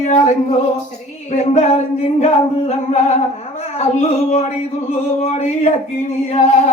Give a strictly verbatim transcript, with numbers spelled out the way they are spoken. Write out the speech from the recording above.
அலங்கோ பெந்தாரிஞ்சிங்காந்து அண்ணா அல்லு ஓடி துள்ளு ஓடி அக்கினியா.